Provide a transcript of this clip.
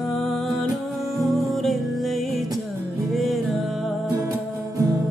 नूरेल्लै चढेर।